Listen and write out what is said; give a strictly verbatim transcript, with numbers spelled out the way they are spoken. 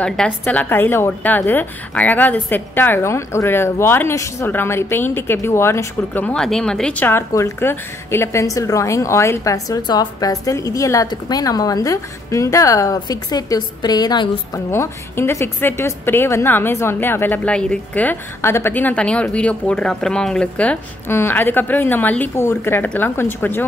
டஸ்டெல்லாம் கையில் ஒட்டாது, அழகாக அது செட் ஆகிடும். ஒரு வார்னிஷ் சொல்கிற மாதிரி பெயிண்ட்டுக்கு எப்படி வார்னிஷ் கொடுக்குறோமோ அதே மாதிரி சார்கோலுக்கு இல்லை pencil drawing, oil pastel, soft pastel இது எல்லாத்துக்குமே நம்ம வந்து இந்த ஃபிக்ஸேட்டிவ் ஸ்ப்ரே தான் யூஸ் பண்ணுவோம். இந்த ஃபிக்ஸேட்டிவ் ஸ்ப்ரே வந்து அமேசான்லேயே அவைலபிளாக இருக்குது. அதை பற்றி நான் தனியாக ஒரு வீடியோ போடுறேன் அப்புறமா உங்களுக்கு. அதுக்கப்புறம் இந்த மல்லிப்பூ இருக்கிற இடத்துலலாம் கொஞ்சம் கொஞ்சம்.